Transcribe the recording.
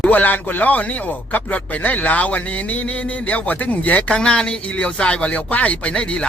หัวล้านคนหล่อนี่ โอ้ ขับรถไปไหนลาววันนี้ นี่ เดี๋ยวพอถึงแยกข้างหน้านี่ อีเลี้ยวซ้ายว่าเลี้ยวขวา อีไปไหนดีล